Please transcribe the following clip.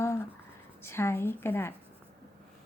ใช้กระดาษ